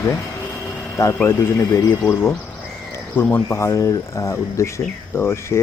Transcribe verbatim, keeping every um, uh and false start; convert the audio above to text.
তারপরে দুজনে বেরিয়ে পড়ব ফুরমোন পাহাড়ের উদ্দেশ্যে। তো সে।